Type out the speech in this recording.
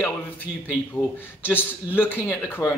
With a few people just looking at the